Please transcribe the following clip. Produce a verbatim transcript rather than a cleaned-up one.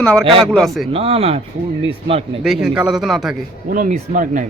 না আবার কালাগুলো আছে? না না, ফুল মিসমার্ক নেই। দেখেন কালা যত না থাকে। কোনো মিসমার্ক নাই।